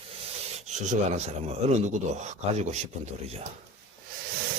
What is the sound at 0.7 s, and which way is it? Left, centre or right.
Speech, right.